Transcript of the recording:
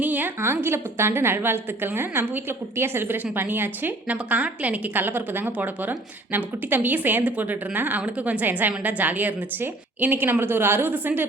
இனிய ஆங்கில புத்தாண்டு நல்வாழ்த்துக்கள்ங்க. நம்ம வீட்டில் குட்டியாக செலிப்ரேஷன் பண்ணியாச்சு. நம்ம காட்டில் இன்றைக்கி கடலப்பருப்பு தாங்க போட போகிறோம். நம்ம குட்டி தம்பியும் சேர்ந்து போட்டுட்டு இருந்தான். அவனுக்கு கொஞ்சம் என்ஜாய்மெண்ட்டாக ஜாலியாக இருந்துச்சு. இன்றைக்கி நம்மளது ஒரு 60 சென்ட்.